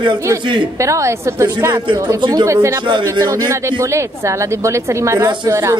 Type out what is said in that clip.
Altresì, però è sotto ricatto e comunque se ne approfittano di una debolezza, la debolezza di Marrazzo era.